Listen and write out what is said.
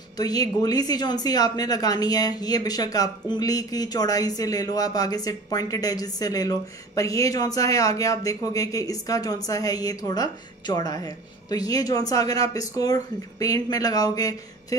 तो ये गोली सी जौन सी आपने लगानी है, ये बेशक आप उंगली की चौड़ाई से ले लो, आप आगे से पॉइंटेड एजेस से ले लो, पर ये जौन सा है आगे आप देखोगे कि इसका जौन सा है ये थोड़ा चौड़ा है। तो ये जौन सा अगर आप इसको पेंट में लगाओगे फिर।